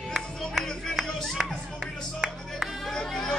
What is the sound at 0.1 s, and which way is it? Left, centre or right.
Music, centre.